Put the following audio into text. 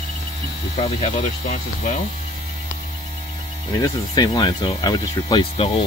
We probably have other spots as well. I mean, this is the same line, so I would just replace the whole